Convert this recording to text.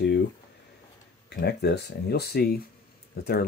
To connect this, and you'll see that there are